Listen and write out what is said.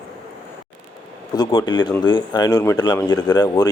புதுக்கோட்டையிலிருந்து 500 மீட்டரில் அமைஞ்சிருக்கிற ஒரு.